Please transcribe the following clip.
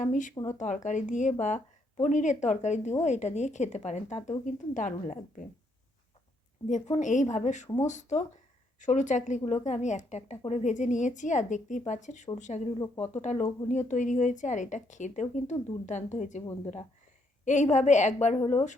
নিরামিষ কোনো তরকারি দিয়ে বা পনিরের তরকারি দিয়েও এটা দিয়ে খেতে পারেন, তাতেও কিন্তু দারুণ লাগবে। দেখুন এইভাবে সমস্ত সরু চাকলিগুলোকে আমি একটা একটা করে ভেজে নিয়েছি। আর দেখতেই পাচ্ছেন সরু চাকলিগুলো কতটা লোভনীয় তৈরি হয়েছে, আর এটা খেতেও কিন্তু দুর্দান্ত হয়েছে বন্ধুরা। এইভাবে একবার হলেও।